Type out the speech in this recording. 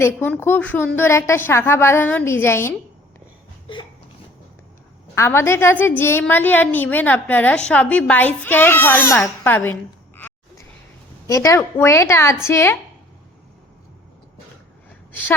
দেখুন, খুব সুন্দর একটা শাখা বাঁধানো ডিজাইন। আমাদের কাছে যেই মালই আর নেবেন আপনারা, সবই 22 ক্যারেট হলমার্ক পাবেন। এটার ওয়েট আছে।